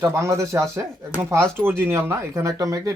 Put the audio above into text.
এটা বাংলাদেশে আসে একদম ফার্স্ট অরিজিনাল না, এখানে একটা ম্যাগনেট।